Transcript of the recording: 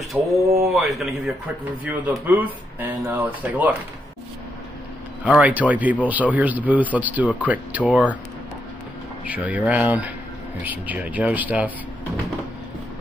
Toys. Going to give you a quick review of the booth, and let's take a look. All right, toy people, so here's the booth. Let's do a quick tour. Show you around. Here's some G.I. Joe stuff.